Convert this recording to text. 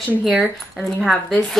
Here, and then you have this.